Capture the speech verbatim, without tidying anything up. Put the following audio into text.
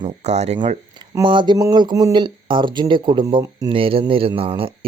കാര്യങ്ങൾ. മാധ്യമങ്ങൾക്ക് മുന്നിൽ അർജുന്റെ കുടുംബം നിരന്നിരുന്നാണ്.